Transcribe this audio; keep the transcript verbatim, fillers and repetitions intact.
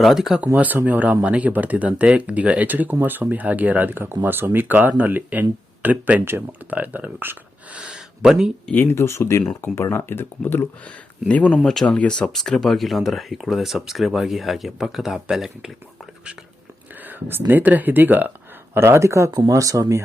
ರಾಧಿಕಾ ಕುಮಾರಸ್ವಾಮಿ ಅವರ ಮನೆಗೆ ಬರ್ತಿದ್ದಂತೆ ಇದೀಗ ಎಚ್ ಡಿ ಕುಮಾರಸ್ವಾಮಿ ಹಾಗೆ ರಾಧಿಕಾ ಕುಮಾರಸ್ವಾಮಿ ಕಾರ್ನಲ್ಲಿ N trip enjoy ಮಾಡ್ತಾ ಇದ್ದಾರೆ ವೀಕ್ಷಕರು. ಬನ್ನಿ, ಏನಿದು ಸುದ್ದಿ ನೋಡ್ಕೊಂಬರೋಣ. ಇದಕ್ಕೂ ಮೊದಲು ನೀವು ನಮ್ಮ ಚಾನಲ್ಗೆ ಸಬ್ಸ್ಕ್ರೈಬ್ ಆಗಿಲ್ಲ ಅಂದ್ರೆ ಈ ಕೂಡಲೇ ಸಬ್ಸ್ಕ್ರೈಬ್ ಆಗಿ, ಹಾಗೆ ಪಕ್ಕದ bell icon click ಮಾಡ್ಕೊಳ್ಳಿ ವೀಕ್ಷಕರು. ಸ್ನೇಹಿತರೆ, ಇದೀಗ ರಾಧಿಕಾ ಕುಮಾರಸ್ವಾಮಿ.